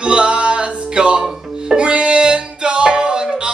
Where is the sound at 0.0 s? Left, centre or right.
Right.